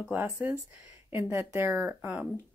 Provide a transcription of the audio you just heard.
Glasses in that they're